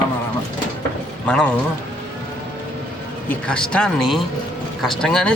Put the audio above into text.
రామ రామ. మనం ఈ కష్టాన్ని కష్టంగానే.